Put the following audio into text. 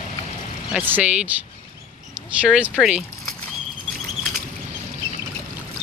That's sage. Sure is pretty.